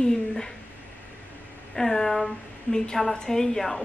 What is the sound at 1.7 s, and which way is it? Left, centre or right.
A man's voice, centre.